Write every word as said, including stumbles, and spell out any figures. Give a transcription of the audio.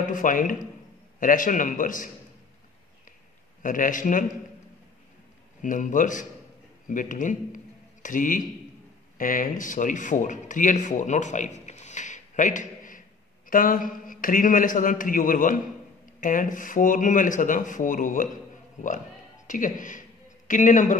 To find rational numbers rational numbers between three and sorry four, three and four, not five, right? تاں تن نوں میں لکھ سکدا three over one and four نوں میں لکھ سکدا four over one, ٹھیک ہے۔ کنے نمبر؟